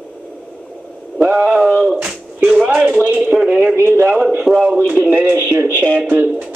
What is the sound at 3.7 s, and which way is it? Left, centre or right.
Speech, right.